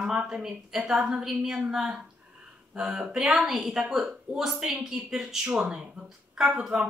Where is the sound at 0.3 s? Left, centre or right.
Centre.